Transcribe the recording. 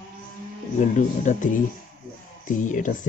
equal to এটা 3 3, এটা।